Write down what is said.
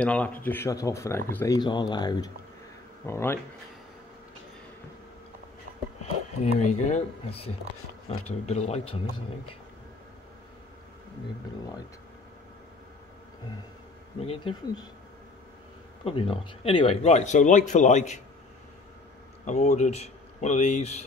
Then I'll have to just shut off for now because these are loud. All right. Here we go. Let's see. I have to have a bit of light on this, I think. A bit of light. Make any difference? Probably not. Anyway, right, so like for like, I've ordered one of these.